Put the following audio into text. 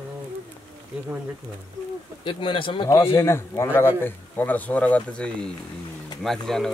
एक महिना जति भयो। एक महिनासम्म छैन, 15 गते, 15-16 गते चाहिँ माथि जानु।